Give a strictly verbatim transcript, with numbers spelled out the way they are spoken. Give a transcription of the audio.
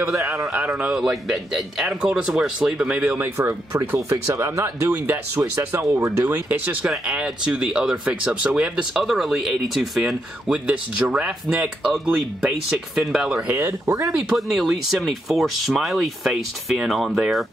Over there. I don't, I don't know. Like, Adam Cole doesn't wear a sleeve, but maybe it'll make for a pretty cool fix-up. I'm not doing that switch. That's not what we're doing. It's just going to add to the other fix-up. So we have this other Elite eighty-two Finn with this giraffe neck, ugly, basic Finn Balor head. We're going to be putting the Elite seventy-four smiley-faced Finn on there.